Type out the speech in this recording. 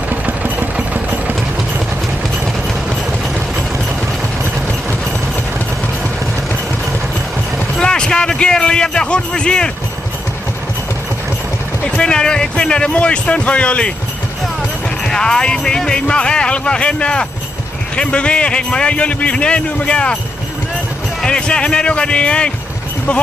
Lars gaat de kerel, je hebt daar goed plezier. Ik vind dat een mooie stunt van jullie. Ja, ik mag eigenlijk wel geen beweging, maar ja, jullie blijven nee nu elkaar. En ik zeg het net ook aan die Henk.